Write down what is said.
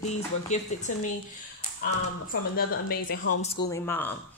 These were gifted to me from another amazing homeschooling mom.